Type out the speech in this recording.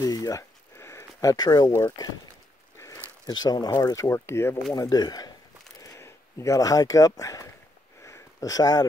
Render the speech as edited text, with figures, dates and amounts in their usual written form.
That trail work is some of the hardest work you ever want to do. You got to hike up the side.